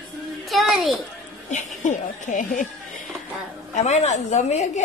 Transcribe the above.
Activity. Okay. Am I not zombie again?